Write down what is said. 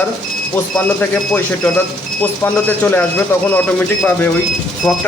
55 থেকে 65, অর্থাৎ 55-তে চলে আসবে, তখন অটোমেটিকভাবে ওই ফগটা।